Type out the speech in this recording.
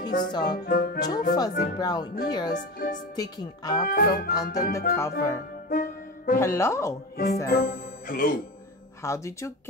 He saw two fuzzy brown ears sticking up from under the cover. "Hello," he said. Hello. "How did you